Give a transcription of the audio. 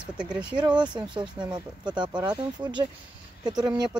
Сфотографировала своим собственным фотоаппаратом Fuji, который мне